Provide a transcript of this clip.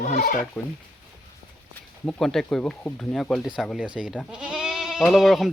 Start কৰিম। মোক contact কৰিব। খুব ধুনীয়া কোৱালিটিৰ ছাগলী আছে এইকেইটা। All over Assam.